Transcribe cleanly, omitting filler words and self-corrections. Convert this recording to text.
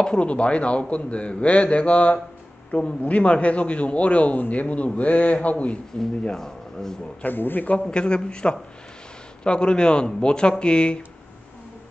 앞으로도 많이 나올 건데 왜 내가 좀 우리말 해석이 좀 어려운 예문을 왜 하고 있느냐라는 거 잘 모릅니까? 그럼 계속 해봅시다. 자, 그러면 뭐 찾기?